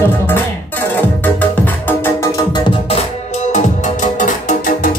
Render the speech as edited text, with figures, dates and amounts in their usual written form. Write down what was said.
Tong ne.